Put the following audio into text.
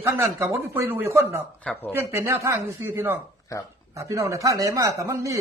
ทั้งนั้นกับผมไม่รู้อยู่คนดอก ครับผม เพียงเป็นแนวทางซื่อๆพี่น้อง ครับ พี่น้องในทางไหนมาแต่มันมี